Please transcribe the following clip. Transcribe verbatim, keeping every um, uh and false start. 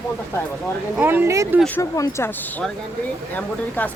পঞ্চাশ টাকা। অনলি দুইশো পঞ্চাশ। অর্গ্যান্ডি এমব্রয়ডারি কাজ।